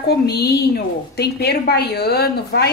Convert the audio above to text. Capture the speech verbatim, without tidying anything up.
Cominho, tempero baiano, vai.